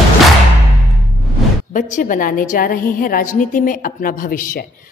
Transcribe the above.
बच्चे बनाने जा रहे हैं राजनीति में अपना भविष्य।